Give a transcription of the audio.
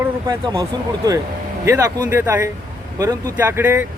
रुपयांचा महसूल बुडतोय हे दाखवून देत आहे, परंतु त्याकडे.